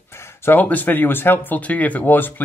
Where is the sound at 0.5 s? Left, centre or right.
Left.